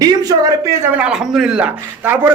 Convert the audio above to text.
ডিম সহকারে পেয়ে যাবেন আলহামদুলিল্লাহ। তারপরে।